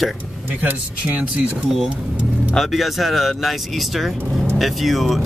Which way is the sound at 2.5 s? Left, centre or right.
Centre.